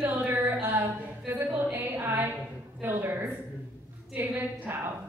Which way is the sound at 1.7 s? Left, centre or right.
Right.